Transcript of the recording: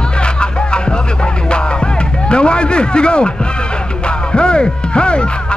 I love it when you wild. Now watch this, you go. Hey, hey.